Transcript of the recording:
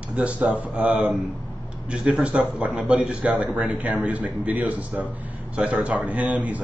This stuff, just different stuff. Like my buddy just got like a brand new camera. He was making videos and stuff. So I started talking to him. He's